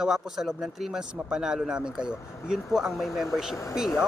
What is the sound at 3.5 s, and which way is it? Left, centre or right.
Speech, left.